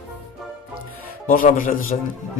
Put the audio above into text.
Można by rzec, że